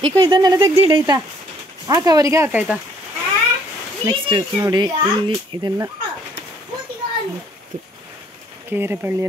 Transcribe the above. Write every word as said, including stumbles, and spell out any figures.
ಈಗ ಇದನ್ನೆಲ್ಲ ತೆಗ್ದಿಡಿ ಆಯ್ತಾ, ಆ ಕವರಿಗೆ ಹಾಕಾಯ್ತಾ. ನೆಕ್ಸ್ಟ್ ನೋಡಿ ಇಲ್ಲಿ ಇದೆಲ್ಲ ಕೇರೆ ಬಳ್ಳಿ.